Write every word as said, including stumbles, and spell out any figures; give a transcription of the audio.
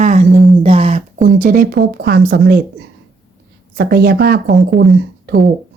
หนึ่งดาบ คุณจะได้พบความสำเร็จ ศักยภาพของคุณถูก